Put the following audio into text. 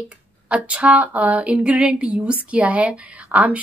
अच्छा ingredient use किया है। I am.